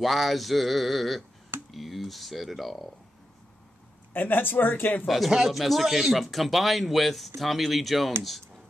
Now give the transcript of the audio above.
Wiser. You said it all. And that's where it came from. That's where Love Master came from. Combined with Tommy Lee Jones.